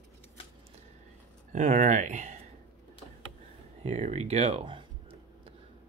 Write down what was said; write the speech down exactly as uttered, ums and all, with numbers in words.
All right, here we go.